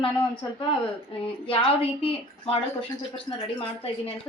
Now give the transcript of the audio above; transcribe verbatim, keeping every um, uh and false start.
ನಾನು ಒಂದು ಸ್ವಲ್ಪ ಆ, ಯಾವ ರೀತಿ ಮಾಡೆಲ್ ಕ್ವಶನ್ ಪೇಪರ್ಸ್ನ ರೆಡಿ ಮಾಡ್ತಾ ಇದ್ದೀನಿ ಅಂತ.